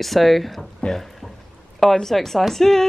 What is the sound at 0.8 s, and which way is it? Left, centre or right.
Speech, left.